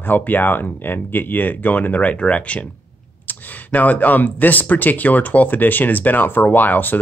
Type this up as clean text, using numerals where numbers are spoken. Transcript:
Help you out and get you going in the right direction. Now, this particular 12th edition has been out for a while, so